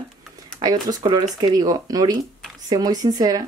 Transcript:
Hay otros colores que digo, Nuri, sé muy sincera.